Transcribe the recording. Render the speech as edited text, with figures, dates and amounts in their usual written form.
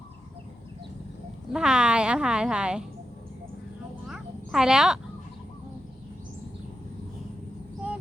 ถ่ายอ่ะถ่ายถ่าย ถ่ายแล้ว